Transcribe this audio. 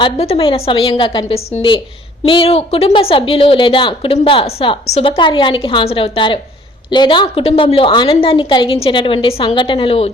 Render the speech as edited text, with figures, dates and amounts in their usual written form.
అద్భుతమైన సమయంగా కనిపిస్తుంది. మీరు కుటుంబ సభ్యులు లేదా కుటుంబ శుభకార్యానికి హాజరవుతారు లేదా కుటుంబంలో ఆనందాన్ని కలిగించేటటువంటి సంఘటనలు.